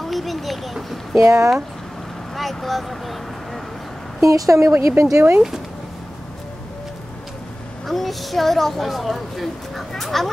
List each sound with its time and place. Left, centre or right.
0.0 s vehicle: centre
1.1 s speech: right
2.3 s vehicle: centre
4.2 s speech: right
7.8 s a woman's voice: centre